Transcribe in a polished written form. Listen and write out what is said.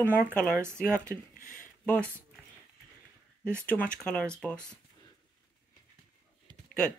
More colors. You have to, boss. There's too much colors, boss. Good.